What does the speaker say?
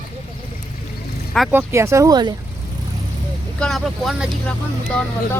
આ કોક કહેશે શું હલે? આપણે ફોન નજીક રાખવાનો, હું તમને બતાવું.